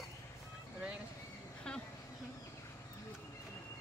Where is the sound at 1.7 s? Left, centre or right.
Centre.